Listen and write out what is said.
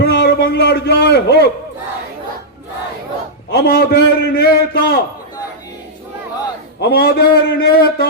সোনার বাংলার জয় হোক। আমাদের নেতা, আমাদের নেতা।